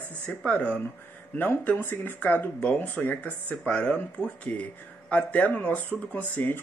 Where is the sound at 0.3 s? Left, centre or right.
Centre.